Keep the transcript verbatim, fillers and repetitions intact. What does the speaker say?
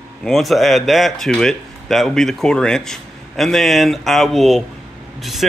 And once I add that to it, that will be the quarter inch. And then I will just